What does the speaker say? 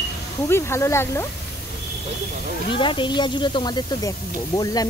খুবই ভালো লাগলো। বিরাট এরিয়া জুড়ে তোমাদের তো বললাম।